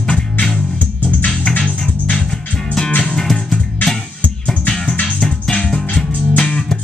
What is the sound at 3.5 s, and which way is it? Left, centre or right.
Music, left.